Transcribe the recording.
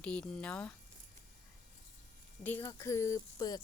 ดินเนาะ นี่ก็คือเปลือก